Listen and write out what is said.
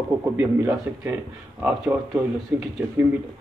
को भी हम मिला सकते हैं। आप चाहो तो लहसुन की चटनी।